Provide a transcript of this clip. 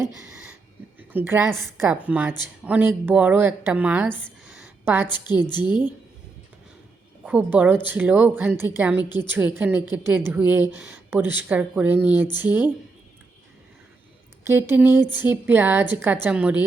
গ্রাস cup মাছ, অনেক বড় একটা মাছ, 5 কেজি, খুব বড় ছিল। ওখান থেকে আমি কিছু এখানে কেটে ধুয়ে পরিষ্কার করে নিয়েছি। কেটে নিয়েছি পেঁয়াজ, কাঁচামরিচ।